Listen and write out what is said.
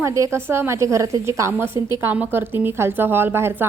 मध्ये कसं माझ्या घरातले जे कामं असेल ते कामं करते मी, खालचा हॉल, बाहेरचा.